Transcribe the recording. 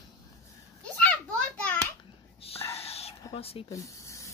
Is that Shh, Papa's sleeping.